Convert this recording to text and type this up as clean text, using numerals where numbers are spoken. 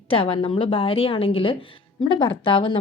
ആവാൻ, നമ്മൾ ഭാര്യയാണെങ്കിൽ നമ്മുടെ ഭർത്താവ്.